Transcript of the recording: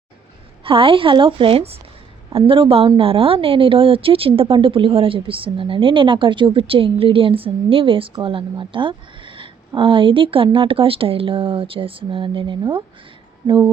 Hi hello friends, అందరూ బాగున్నారా? నేను ఈరోజు వచ్చి చింతపండు పులిహోర చూపిస్తున్నానండి. నేను అక్కడ చూపించే ఇంగ్రీడియంట్స్ అన్నీ వేసుకోవాలన్నమాట. ఇది కర్ణాటక స్టైల్లో చేస్తున్నానండి నేను. నువ్వు.